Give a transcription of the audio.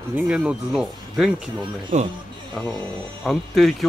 人間の頭脳、電気のね、安定。